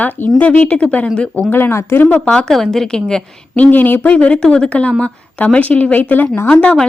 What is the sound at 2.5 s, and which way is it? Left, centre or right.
Speech, centre.